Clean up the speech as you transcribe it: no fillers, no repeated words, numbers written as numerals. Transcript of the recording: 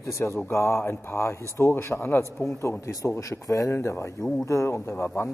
Es ja sogar ein paar historische Anhaltspunkte und historische Quellen. Der war Jude und der war